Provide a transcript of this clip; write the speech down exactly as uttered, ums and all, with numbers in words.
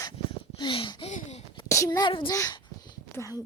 Kimler burada? Ben.